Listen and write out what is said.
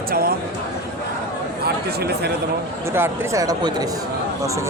চাওয়া 38 হলে ছেড়ে দেবো। দুটো 38 আর একটা 35। দর্শক।